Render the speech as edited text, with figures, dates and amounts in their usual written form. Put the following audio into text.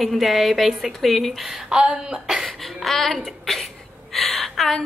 Day basically. And